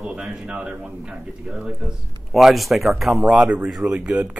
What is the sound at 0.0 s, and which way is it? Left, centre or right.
Speech, centre.